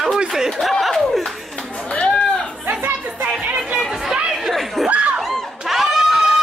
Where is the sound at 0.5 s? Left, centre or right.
Centre.